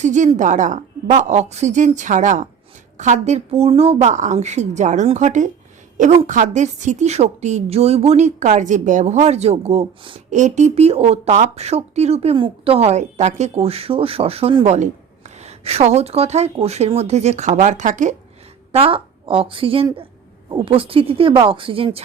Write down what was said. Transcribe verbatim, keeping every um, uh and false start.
Oxygen দ্বারা বা oxygen ছাড়া খাদ্যের পূর্ণ বা আংশিক জারণ ঘটে এবং খাদ্যের স্থিতিশক্তি জৈবনিক কার্যে ব্যবহারযোগ্য এটিপি ও তাপ শক্তিরূপে মুক্ত হয়, তাকে কোষীয় শ্বসন বলে। সহজ কথায়, কোষের মধ্যে যে খাবার থাকে তা অক্সিজেন উপস্থিতিতে বা অক্সিজেন।